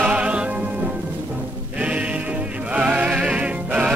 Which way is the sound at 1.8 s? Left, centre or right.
Right.